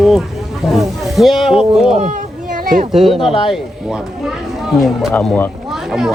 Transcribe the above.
เฮียว่ากู ถือ เท่าไหร่ หมวก นี่เอาหมวก เอาหมวก